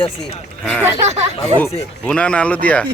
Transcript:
হ্যাঁ, ভুনা না আলু দিয়া?